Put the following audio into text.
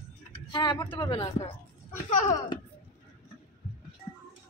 হ্যাঁ, পড়তে পারবে না।